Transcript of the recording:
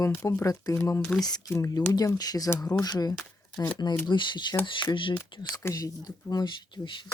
Побратимам, близьким людям, чи загрожує на найближчий час щось життю? Скажіть, допоможіть вищі.